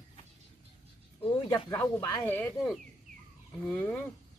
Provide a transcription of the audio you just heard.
Ui, dập rau của bà hết. Ừ.